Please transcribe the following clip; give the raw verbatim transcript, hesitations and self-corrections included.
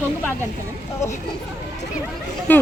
కొంగు బాగా కనిపించలేదు.